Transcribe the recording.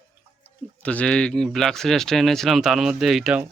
তো যে ব্ল্যাক সিরিজটা এনেছিলাম তার মধ্যে এইটাও।